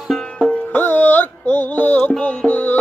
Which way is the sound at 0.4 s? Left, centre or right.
Centre.